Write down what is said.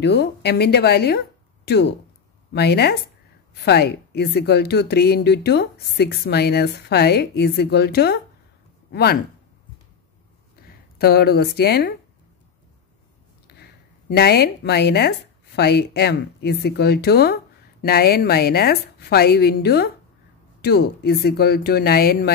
എമ്മിന്റെ value 2 minus 5 is equal to 3 into 2 6 minus 5 is equal to 1. Third question, 9 minus 5m is equal to 9 minus 5 into 2 is equal to 9.